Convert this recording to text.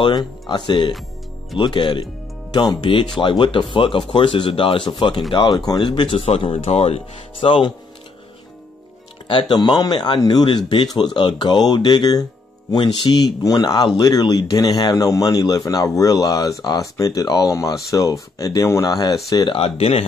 I said, look at it. Dumb bitch. Like, what the fuck? Of course it's a dollar. It's a fucking dollar coin. This bitch is fucking retarded. So, at the moment I knew this bitch was a gold digger, when I literally didn't have no money left and I realized I spent it all on myself. And then when I had said I didn't